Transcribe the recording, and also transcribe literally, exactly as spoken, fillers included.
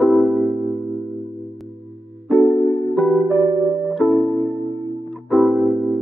(no speech)